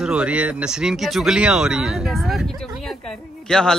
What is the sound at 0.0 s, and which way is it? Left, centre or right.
Speech, centre.